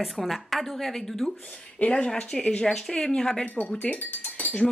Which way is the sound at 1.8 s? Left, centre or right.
Left.